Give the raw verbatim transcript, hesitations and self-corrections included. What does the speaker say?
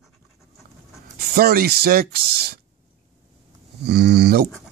thirty-six. Nope.